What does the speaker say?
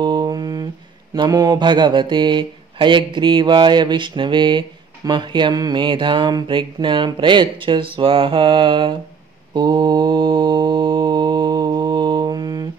నమో భగవతే హయగ్రీవాయ విష్ణవే మహ్యం మేధాం ప్రజ్ఞాం ప్రయచ్చ స్వాహా. ఓం.